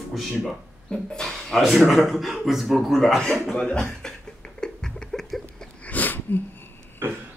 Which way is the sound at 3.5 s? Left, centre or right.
Centre.